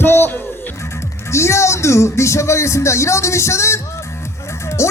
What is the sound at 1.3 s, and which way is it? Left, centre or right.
Speech, left.